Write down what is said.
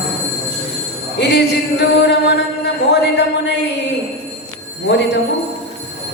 ఇది సింధూరమనంద మోదితమునై మోదితము.